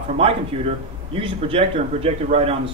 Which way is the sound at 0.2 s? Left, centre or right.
Right.